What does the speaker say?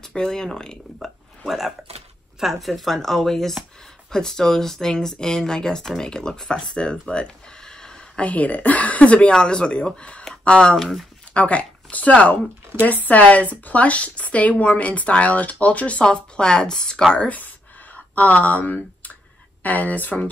It's really annoying, but whatever. FabFitFun always puts those things in, I guess, to make it look festive, but I hate it, to be honest with you. Okay, so this says plush, stay warm and stylish, ultra soft plaid scarf. And it's from